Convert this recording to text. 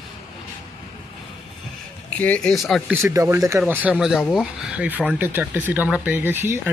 KSRTC double decker বাসে আমরা যাব। এই ফ্রন্টের চারটে সিট আমরা পেয়ে গেছি। আর